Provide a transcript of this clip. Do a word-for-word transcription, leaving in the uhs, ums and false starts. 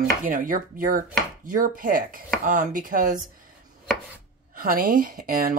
You know, your, your, your pick, um, because honey and